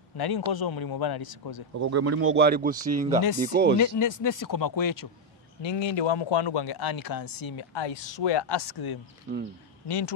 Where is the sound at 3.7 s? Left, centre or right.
Left.